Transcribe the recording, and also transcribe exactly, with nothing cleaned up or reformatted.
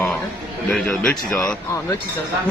어, 멸젓, 멸치젓. 어, 멸치젓.